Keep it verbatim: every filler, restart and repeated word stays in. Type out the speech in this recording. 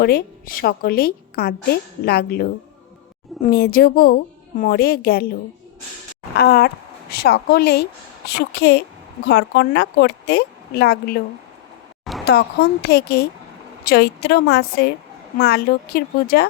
করে সকলেই কাঁদতে লাগলো। মেজ বউ মরে গেল। আর সকলেই সুখে ঘরকন্না করতে লাগলো। তখন থেকেই চৈত্র মাসে মা লক্ষ্মীর পূজা।